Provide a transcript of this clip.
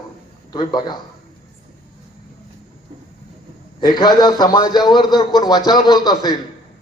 तुम्ही बघा, एखाद्या समाजावर जर कोण वाचाळ बोलत असेल.